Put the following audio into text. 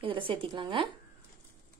இதில் சேர்த்திக்கலாங்க.